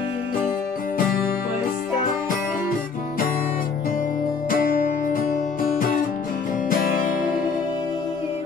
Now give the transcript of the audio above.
Puesta.